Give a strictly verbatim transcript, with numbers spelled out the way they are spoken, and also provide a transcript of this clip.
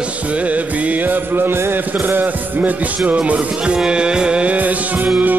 Σου έβια πλανεύτρα με τις ομορφιές σου.